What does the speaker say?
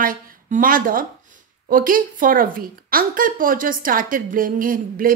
Mother, okay, for a week. Uncle Podger started blaming.